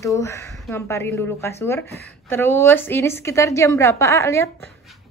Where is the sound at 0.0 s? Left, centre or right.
Centre.